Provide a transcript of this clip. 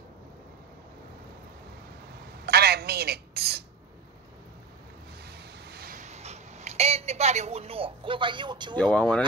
And I mean it. Anybody who know, go over YouTube. You want one of